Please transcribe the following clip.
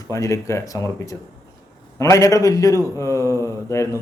പുഷ്പാഞ്ജലിയൊക്കെ സമർപ്പിച്ചത്. നമ്മളതിനേക്കാൾ വലിയൊരു ഇതായിരുന്നു.